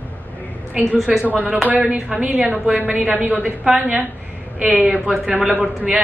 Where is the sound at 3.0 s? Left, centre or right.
Right.